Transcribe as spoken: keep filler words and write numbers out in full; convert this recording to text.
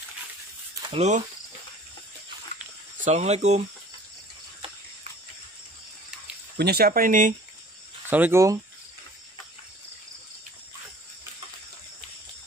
Halo. Assalamualaikum. Punya siapa ini? Assalamualaikum.